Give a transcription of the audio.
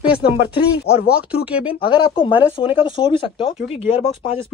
Space number 3 और walk through cabin. अगर आपको मन है सोने का तो सो भी सकते हो, क्योंकि गियर बॉक्स 5 speed.